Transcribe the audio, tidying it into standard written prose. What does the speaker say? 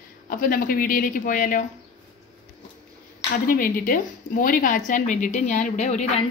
അപ്പോൾ നമുക്ക് വീഡിയോയിലേക്ക് പോയാലോ. അതിന് വേണ്ടിയിട്ട് മോര് കാച്ചാൻ വേണ്ടിയിട്ട് ഞാനിവിടെ ഒരു 2